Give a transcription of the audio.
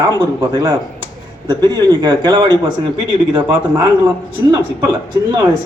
ஞாபகம் இருக்கு பார்த்தீங்களா? இந்த பெரியவங்க கிளவாடி பசங்க பீடி குடிக்கிறத பார்த்து நாங்களும் சின்ன வயசு, இப்போ இல்லை, சின்ன வயசு.